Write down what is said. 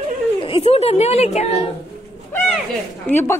इसमें डरने वाले क्या? ये।